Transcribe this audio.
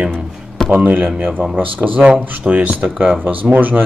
Панелям я вам рассказал, что есть такая возможность.